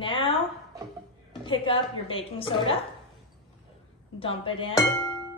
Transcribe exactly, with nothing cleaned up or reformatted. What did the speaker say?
Now, pick up your baking soda, dump it in.